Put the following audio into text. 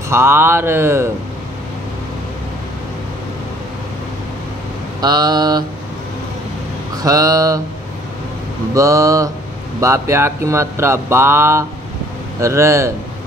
फार। अ ख ब, बा पे आ की मात्रा बा र।